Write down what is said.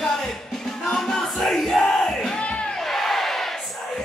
Got it. Now, say yeah! Say.